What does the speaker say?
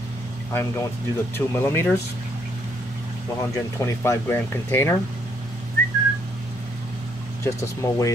I'm going to do the 2 millimeters, 125 gram container. Just a small way.